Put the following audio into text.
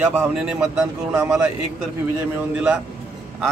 या भावनेने मतदान करून आम्हाला एकतर्फी विजय मिळवून दिला.